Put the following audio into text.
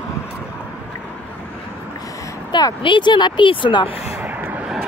Так, видите, написано.